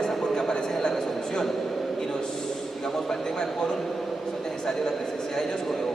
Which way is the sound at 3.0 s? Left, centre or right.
Centre.